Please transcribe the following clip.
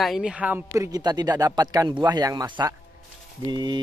Nah, ini hampir kita tidak dapatkan buah yang masak di.